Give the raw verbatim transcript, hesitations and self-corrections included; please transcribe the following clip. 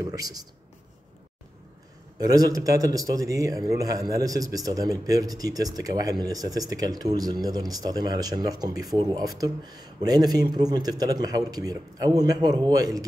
System. ال result بتاعت ال study دي عملوا لها analysis باستخدام ال paired t test كواحد من ال statistical tools اللي نقدر نستخدمها علشان نحكم before و after، ولقينا في improvement في ثلاث محاور كبيرة. أول محور هو ال.